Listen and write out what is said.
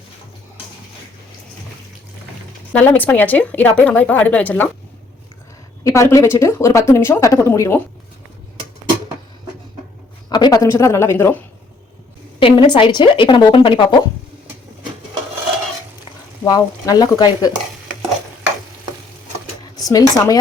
நல்லா மிக்ஸ் பண்ணியாச்சு. இதை அப்படியே நம்ம இப்போ அடுப்பில் வச்சிடலாம். இப்போ அடுப்புலேயே வச்சுட்டு ஒரு 10 நிமிஷம் தட்டை போட்டு மூடிடுவோம். அப்படியே 10 நிமிஷத்தில் அது நல்லா வெந்துடும். 10 மினிட்ஸ் ஆயிடுச்சு. இப்போ நம்ம ஓப்பன் பண்ணி பார்ப்போம். வாவ், நல்லா குக் ஆயிருக்கு. ஸ்மெல் செமையாக.